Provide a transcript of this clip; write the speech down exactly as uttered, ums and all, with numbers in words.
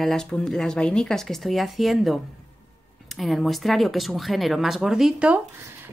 Las, las vainicas que estoy haciendo en el muestrario, que es un género más gordito.